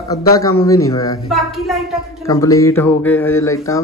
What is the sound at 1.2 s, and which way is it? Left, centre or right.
Speech, centre.